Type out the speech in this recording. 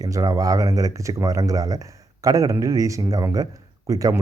சொன்னால் வாகனங்களுக்கு சீக்கிரமாக இறங்குறால கடகடன்னு லீசிங் அவங்க குயிக்காக.